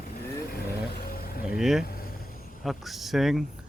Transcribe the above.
네, 여기 학생.